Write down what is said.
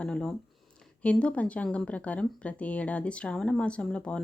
పనులు. హిందూ పంచాంగం ప్రకారం ప్రతి ఏడాది శ్రావణ మాసంలో.